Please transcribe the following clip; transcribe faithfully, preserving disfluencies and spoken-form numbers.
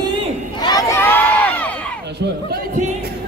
자, 좋아요. 파이팅!